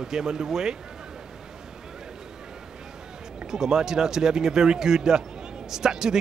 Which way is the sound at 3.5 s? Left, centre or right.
Centre.